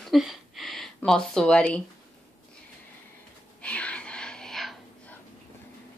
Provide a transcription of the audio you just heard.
I'm all sweaty. And yeah.